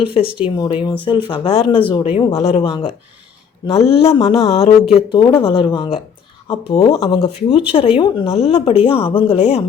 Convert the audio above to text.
எஸ்டீமோடையும் self அவேர்னஸோடையும் வளருவாங்க. நல்ல மன ஆரோக்கியத்தோடு வளருவாங்க. அப்போது அவங்க ஃப்யூச்சரையும் நல்லபடியாக அவங்களே.